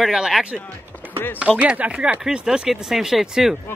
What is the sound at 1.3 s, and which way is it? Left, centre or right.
Speech, centre.